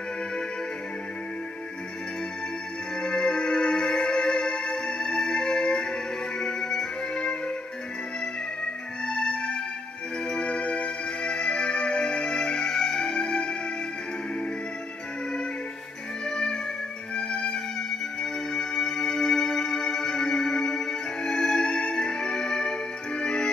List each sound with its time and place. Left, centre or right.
3.0 s music: left
9.0 s music: centre
16.3 s music: centre